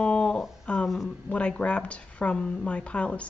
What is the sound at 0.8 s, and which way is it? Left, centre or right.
Speech, centre.